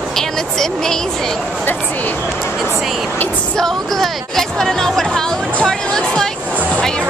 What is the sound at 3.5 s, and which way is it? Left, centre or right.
Speech, centre.